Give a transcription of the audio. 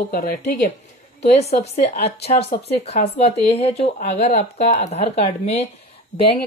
कर रहा है, ठीक है। तो ये सबसे अच्छा और सबसे खास बात ये है जो अगर आपका आधार कार्ड में बैंक।